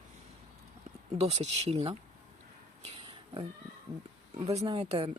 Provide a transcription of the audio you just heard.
Досить щільна. Ви знаєте,